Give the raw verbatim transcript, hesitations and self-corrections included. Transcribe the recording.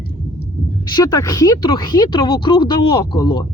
Ще так хитро, хитро вокруг да около.